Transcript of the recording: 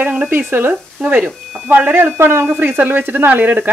അങ്ങോട്ട് പീസുകൾ ഇങ്ങ് വരും. അപ്പോൾ വളരെ എളുപ്പമാണ് നമുക്ക് ഫ്രീസറിൽ വെച്ചിട്ട് നാളികേരം എടുക്കാൻ.